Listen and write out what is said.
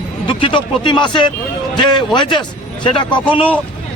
দুঃখিত, প্রতি মাসের যে ওয়েজেস সেটা কখনো